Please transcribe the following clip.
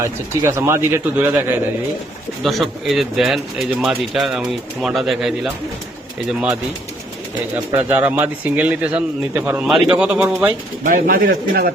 আচ্ছা ঠিক আছে, মাদিটা একটু ধরে দেখাই দেন। এই দর্শক, এই যে দেন, এই যে মাদিটা আমি খোমাটা দেখাই দিলাম। এই যে মাদি, আপনারা যারা মাদি সিঙ্গেল নিতে চান নিতে পারবেন। মাদিটা কত পড়বো ভাই? ভাই, মাদিরা 3000।